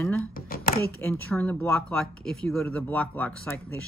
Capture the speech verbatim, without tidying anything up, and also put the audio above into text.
Take and turn the block lock. If you go to the block lock site, they